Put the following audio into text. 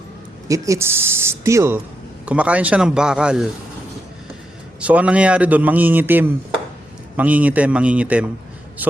It eats steel. Kumakain siya ng bakal. So, ang nangyayari doon, mangingitim. Mangingitim, mangingitim. So,